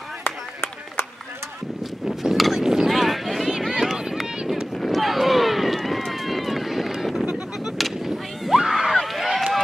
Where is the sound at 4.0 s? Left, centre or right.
Centre.